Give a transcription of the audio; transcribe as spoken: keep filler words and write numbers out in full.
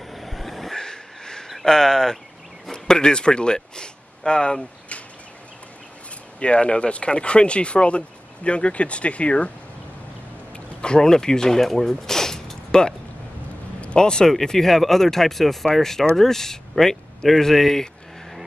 Uh, but it is pretty lit. Um, yeah, I know that's kind of cringy for all the younger kids to hear. Grown up using that word. But also, if you have other types of fire starters, right? There's a